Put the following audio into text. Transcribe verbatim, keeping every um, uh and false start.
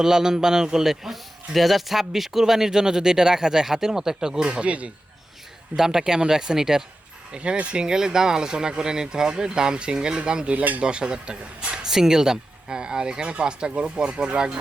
লালন পালন করলে দুই হাজার ছাব্বিশ কুরবানির জন্য যদি এটা রাখা যায়, হাতের মতো একটা গরু হবে। জি জি। দামটা কেমন রাখছেন এটার? এখানে সিঙ্গেলের দাম আলোচনা করে নিতে হবে। দাম সিঙ্গেলের দাম দুই লাখ দশ হাজার টাকা। সিঙ্গেল দাম। হ্যাঁ, আর এখানে পাঁচটা গরু পরপর রাখবো।